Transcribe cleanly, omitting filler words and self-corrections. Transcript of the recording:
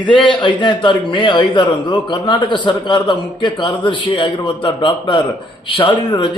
ಇದೇ 5ನೇ ತಾರೀಕು ಮೇ 5ರಂದು ಕರ್ನಾಟಕ ಸರ್ಕಾರದ ಮುಖ್ಯ ಕಾರ್ಯದರ್ಶಿ ಆಗಿರುವಂತಹ ಡಾಕ್ಟರ್ ಶಾಲಿನಿ.